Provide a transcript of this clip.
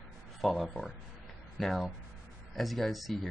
Fallout 4. Now, as you guys see here,